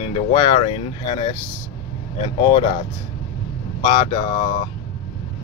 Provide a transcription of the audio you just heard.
In the wiring harness and all that bad.